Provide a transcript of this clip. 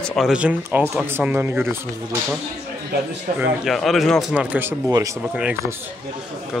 Aracın alt aksanlarını görüyorsunuz burada da. Yani aracın altında arkadaşlar bu var işte. Bakın egzoz.